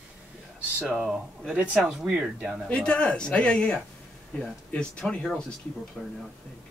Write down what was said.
Yeah. So, but it sounds weird down that low. It does. Yeah. Is Tony Harrell's his keyboard player now, I think.